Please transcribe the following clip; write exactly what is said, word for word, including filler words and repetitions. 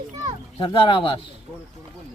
Sardar Awas.